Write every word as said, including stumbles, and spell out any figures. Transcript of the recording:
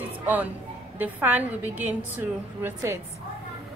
It on, the fan will begin to rotate.